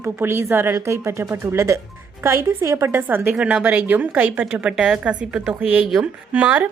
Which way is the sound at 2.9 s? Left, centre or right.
Right.